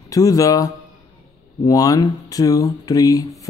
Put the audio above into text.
to the 1, 2, 3,